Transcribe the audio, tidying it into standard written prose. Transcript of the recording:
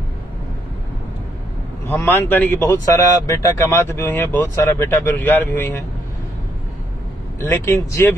हम मानते नहीं कि बहुत सारा बेटा कमात भी हुई हैं, बहुत सारा बेटा बेरोजगार भी हुई हैं, लेकिन जे।